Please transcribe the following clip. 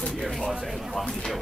自己嘅 project，畫自己嘅。